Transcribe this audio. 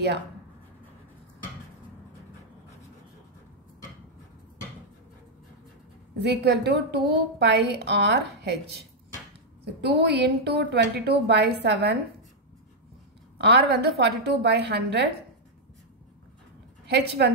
Is equal to 2 pi r h. So 2 into 22 by 7, r வந்து 42 by 100, h வந்து.